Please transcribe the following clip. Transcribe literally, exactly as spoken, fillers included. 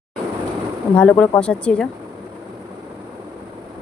ভালো করে কষাচ্ছি এই যে।